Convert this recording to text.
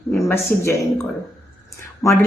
Membership join করো। Model.